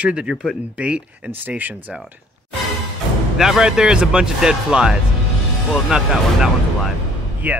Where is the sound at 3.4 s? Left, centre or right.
Centre.